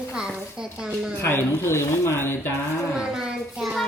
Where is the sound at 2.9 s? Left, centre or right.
Centre.